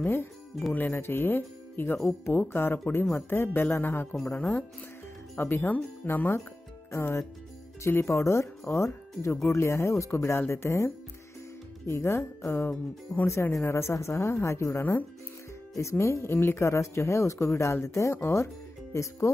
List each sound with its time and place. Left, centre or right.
0.0 s speech: left
4.4 s speech: left
6.9 s speech: left
11.9 s speech: left
12.6 s speech: left
13.3 s speech: left
16.6 s speech: left